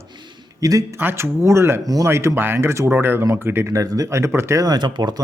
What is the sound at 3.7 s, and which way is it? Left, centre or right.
Speech, right.